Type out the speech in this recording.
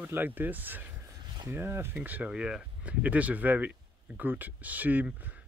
Like this? Yeah, I think so, yeah. It is a very good seam.